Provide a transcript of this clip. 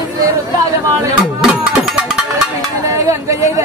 ருத்ராஜமாலை. கங்கையை.